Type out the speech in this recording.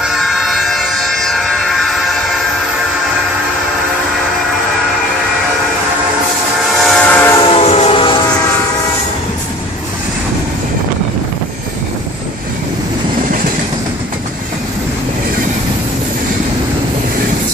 (no speech)